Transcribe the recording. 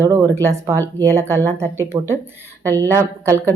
அதோட ஒரு கிளாஸ் பால், ஏலக்காயெல்லாம் தட்டி போட்டு நல்லா கல்கண்டு.